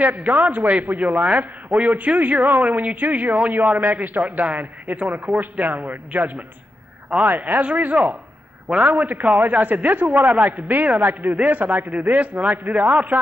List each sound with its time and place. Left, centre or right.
0.0 s a man's voice: right